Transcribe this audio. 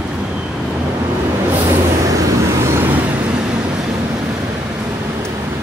(no speech)